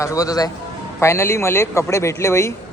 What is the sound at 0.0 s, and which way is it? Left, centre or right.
Speech, centre.